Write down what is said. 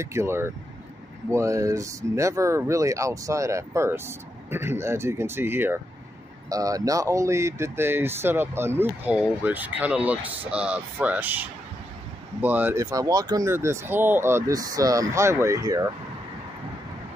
Particular was never really outside at first, as you can see here. Not only did they set up a new pole, which kind of looks fresh, but if I walk under this highway here,